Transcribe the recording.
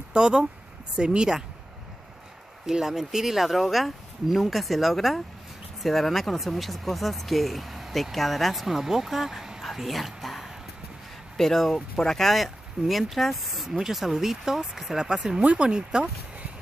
Todo se mira. Y la mentira y la droga nunca se logra. Se darán a conocer muchas cosas que te quedarás con la boca abierta. Pero por acá, mientras, muchos saluditos, que se la pasen muy bonito.